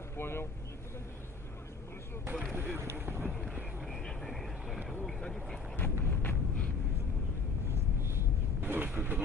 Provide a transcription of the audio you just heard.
Понял.